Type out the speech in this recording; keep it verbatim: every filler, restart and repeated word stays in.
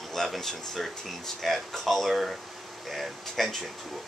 Elevenths and thirteenths add color and tension to a